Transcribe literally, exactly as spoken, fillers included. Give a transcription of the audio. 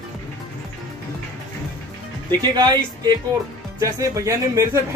देखिए गाइस एक और, जैसे भैया ने मेरे से।